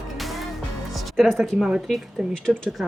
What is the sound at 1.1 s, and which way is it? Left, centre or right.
A woman's voice, centre.